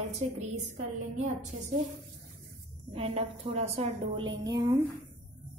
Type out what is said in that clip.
से ग्रीस कर लेंगे अच्छे से। एंड अब थोड़ा सा डो लेंगे हम।